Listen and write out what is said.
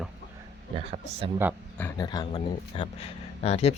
นะครับสำหรับแนวทางวันนี้นะครับ เทียบ